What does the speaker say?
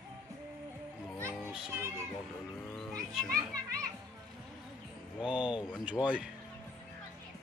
ལོ་སི་ལེ་དེ་ད་ལྷོད་ལྷོད་བྱས་ནས། Wow, enjoy.